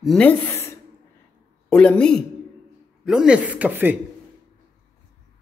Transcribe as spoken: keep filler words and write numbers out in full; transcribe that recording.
נס עולמי, לא נס קפה.